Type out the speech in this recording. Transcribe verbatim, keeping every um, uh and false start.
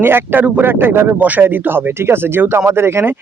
একটার উপরে একটা এইভাবে বসায় দিতে হবে, ঠিক আছে? যেহেতু আমাদের এখানে।